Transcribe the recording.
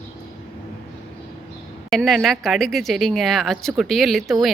என்னென்னா கடுகு செடிங்க. அச்சுக்குட்டியும் லித்துவும்.